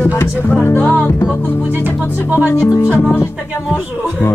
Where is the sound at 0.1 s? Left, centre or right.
Left.